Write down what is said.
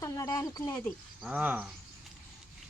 ఉన్నాడే అనుకునేది. ఆ.